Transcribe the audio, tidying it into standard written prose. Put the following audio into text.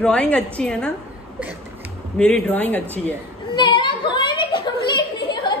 Drawing अच्छी है ना? मेरी ड्राइंग अच्छी है। मेरा कोई भी कंप्लीट नहीं हो।